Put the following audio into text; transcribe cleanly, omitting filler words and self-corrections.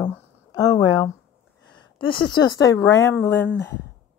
Oh well. This is just a rambling.